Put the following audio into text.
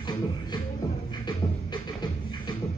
Colores.